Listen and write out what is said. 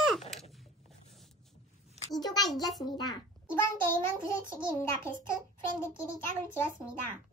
2조가 이겼습니다. 이번 게임은 구슬치기입니다. 베스트 프렌드끼리 짝을 지었습니다.